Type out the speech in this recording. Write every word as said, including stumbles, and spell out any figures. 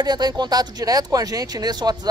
Pode entrar em contato direto com a gente nesse WhatsApp.